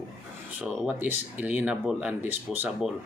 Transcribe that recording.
So what is alienable and disposable?